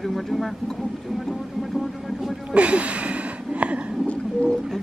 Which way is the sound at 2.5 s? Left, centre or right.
Right.